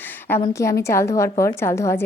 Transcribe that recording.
এমনকি আমি চাল ধোয়ার পর চাল ধোয়া যে